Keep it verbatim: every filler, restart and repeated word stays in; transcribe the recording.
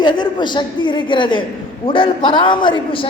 எதிர்ப்பு சக்தி இருக்கிறது, உடல் பராமரிப்பு சக்தி.